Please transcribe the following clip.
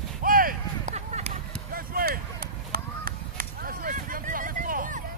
Ouais. Bien joué. Bien joué, c'est bien toi, lève-toi.